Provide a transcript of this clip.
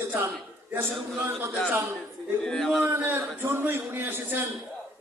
চান, দেশের উন্নয়ন করতে চান। এই উন্নয়নের জন্যই উনি এসেছেন।